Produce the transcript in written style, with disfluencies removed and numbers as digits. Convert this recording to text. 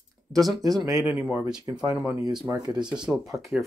Isn't made anymore, but you can find them on the used market, is this little puck here.